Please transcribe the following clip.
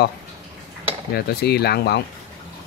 Giờ tôi sẽ đi láng bóng.